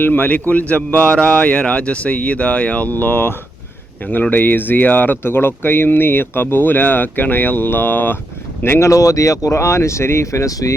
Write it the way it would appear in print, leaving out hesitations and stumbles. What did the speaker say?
മലിക്കുൽ ജബ്ബാറായ രാജസയ്യിദായ അല്ലാഹ്, ഞങ്ങളുടെ ഈ സിയാറത്തുകളൊക്കെയും നീ കബൂലാക്കണയല്ലാ. ഞങ്ങളോതിയ ഖുർആൻ ശരീഫിനെ.